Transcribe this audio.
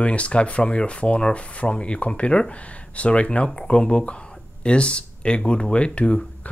Doing Skype from your phone or from your computer. So right now Chromebook is a good way to